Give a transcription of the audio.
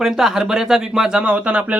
पर्यंत हरभऱ्याचा विमा जमा होताना आपल्याला.